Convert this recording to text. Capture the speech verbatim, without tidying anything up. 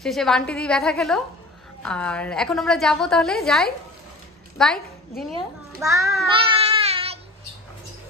শেষে বান্টি দিয়ে ব্যথা খেলো। আর এখন আমরা যাবো, তাহলে যাই, বাই জিনিয়া। বাই।